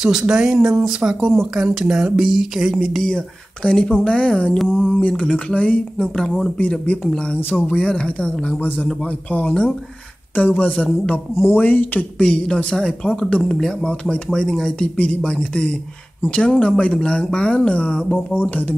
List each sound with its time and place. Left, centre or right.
0.0 s speech: centre
3.2 s speech: centre
4.6 s speech: centre
4.9 s speech: left
7.3 s speech: left
7.6 s speech: centre
8.5 s speech: left
11.4 s speech: left
12.2 s speech: left